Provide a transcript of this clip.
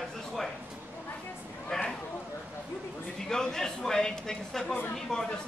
This way. Okay? If you go this way, they can step over knee bar this.